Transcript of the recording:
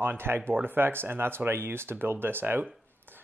on Tagboard Effects, and that's what I used to build this out.